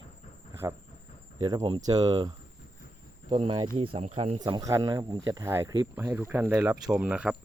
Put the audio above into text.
นะครับ เดี๋ยวถ้าผมเจอ ต้นไม้ที่สำคัญสำคัญนะครับผมจะถ่ายคลิปให้ทุกท่านได้รับชมนะครับ